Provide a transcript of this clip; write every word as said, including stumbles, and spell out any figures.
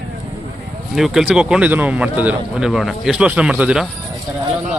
ನೀವು ಕೆಲ್ಸಕ್ಕೆ ಹೋಗ್ಕೊಂಡು ಇದನ್ನು ಮಾಡ್ತಾ ಇದ್ದೀರಾ ನಿರ್ವಹಣೆ? ಎಷ್ಟು ವರ್ಷ ಮಾಡ್ತಾ ಇದ್ದೀರಾ? ಸರ್, ಅಲ್ಲೊಂದು.